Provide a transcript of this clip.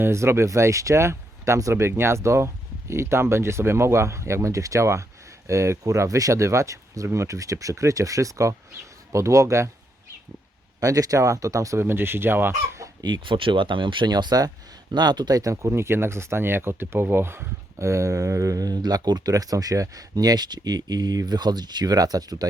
Zrobię wejście, tam zrobię gniazdo i tam będzie sobie mogła, jak będzie chciała, kura wysiadywać. Zrobimy oczywiście przykrycie, wszystko, podłogę. Będzie chciała, to tam sobie będzie siedziała i kwoczyła, tam ją przeniosę. No a tutaj ten kurnik jednak zostanie jako typowo dla kur, które chcą się nieść i wychodzić i wracać tutaj.